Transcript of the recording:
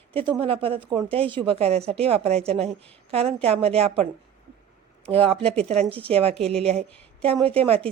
ते तुम्हाला परत कोणत्याही शुभ कार्यासाठी वापरायचं नाही, कारण त्यामध्ये आपण आपल्या पितरांची सेवा केलेली आहे. त्यामुळे ते माती.